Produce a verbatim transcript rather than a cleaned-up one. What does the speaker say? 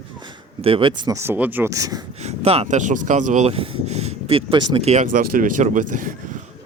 Дивитися, насолоджуватися. Та, теж розказували підписники, як зараз люблять робити.